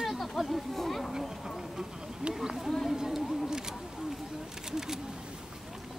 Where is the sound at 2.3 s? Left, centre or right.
Centre.